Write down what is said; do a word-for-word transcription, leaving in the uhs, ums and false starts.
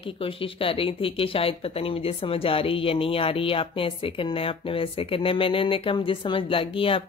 की कोशिश कर रही थी कि शायद पता नहीं मुझे समझ आ रही या नहीं आ रही, आपने ऐसे करना है, आपने वैसे करना है। मैंने उन्हें कहा मुझे समझ लग गई आप।